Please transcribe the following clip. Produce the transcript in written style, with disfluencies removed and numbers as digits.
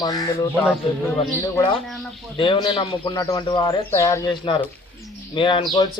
మందులు, టాబ్లెట్లు ఇవన్నీ కూడా దేవుని నమ్ముకున్నటువంటి వారే తయారు చేసినారు. మీరు అనుకోవచ్చు.